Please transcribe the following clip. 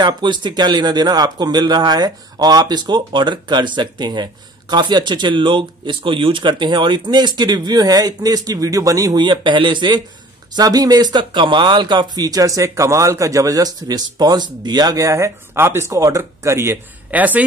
आपको इससे क्या लेना देना, आपको मिल रहा है और आप इसको ऑर्डर कर सकते हैं। काफी अच्छे अच्छे लोग इसको यूज करते हैं और इतने इसके रिव्यू हैं, इतने इसकी वीडियो बनी हुई है पहले से, सभी में इसका कमाल का फीचर्स है, कमाल का जबरदस्त रिस्पॉन्स दिया गया है। आप इसको ऑर्डर करिए। ऐसे ही।